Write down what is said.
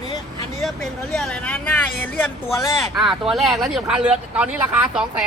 อันนี้ก็เป็นเขาเรียกอะไรนะ หน้าเอเลี่ยนตัวแรก ตัวแรกและที่สำคัญเรือตอนนี้ราคา